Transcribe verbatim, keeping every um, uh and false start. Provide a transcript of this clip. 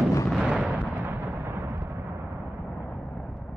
(no speech)